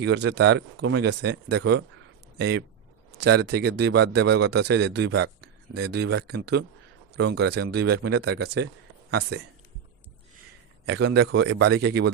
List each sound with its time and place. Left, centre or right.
0.0 s a man's voice: right
8.4 s speech: right
9.0 s speech: right
10.8 s a man's voice: right